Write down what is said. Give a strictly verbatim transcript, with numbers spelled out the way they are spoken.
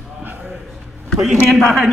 Put your hand behind.